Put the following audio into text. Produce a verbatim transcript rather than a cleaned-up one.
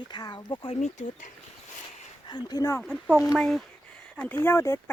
ขาวบ่ค่อยมีจุด อันพี่น้องเพิ่นปงไหม อันที่เย้าเด็ดไป